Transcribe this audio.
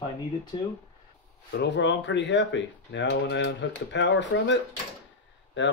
I need it to. But overall, I'm pretty happy. Now when I unhook the power from it, that